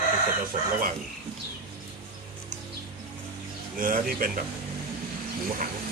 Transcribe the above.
เป็นส่วนผสมระหว่าง เนื้อที่เป็นแบบ หมูหัน